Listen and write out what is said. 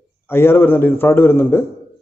IR വരുന്നുണ്ട്, infrared വരുന്നുണ്ട്.